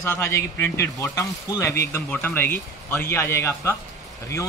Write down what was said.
साथ आ जाएगी printed bottom, full heavy एकदम बॉटम रहेगी। और ये आ जाएगा आपका रियोन।